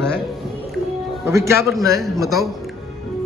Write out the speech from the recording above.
है। अभी क्या बन रहा है बताओ?